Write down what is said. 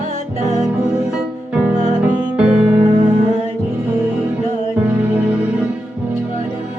গো, আমি তোমার দলে। ঝরা।